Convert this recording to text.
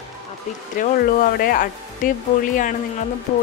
അപ്പോൾ ഇത്രയേ ഉള്ളൂ അവിടെ. അടിപൊളിയാണ്. നിങ്ങളൊന്ന് പോയി.